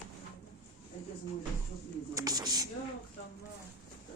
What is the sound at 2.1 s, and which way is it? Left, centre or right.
Speech, centre.